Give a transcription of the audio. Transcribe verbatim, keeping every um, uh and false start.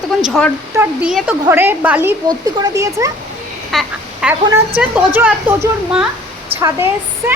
তখন ঝড় টড় দিয়ে তো ঘরে বালি ভর্তি করে দিয়েছে। এখন হচ্ছে তোজো আর তোজোর মা ছাদে এসছে।